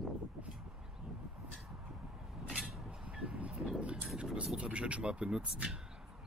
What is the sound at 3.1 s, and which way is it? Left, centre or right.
Music, right.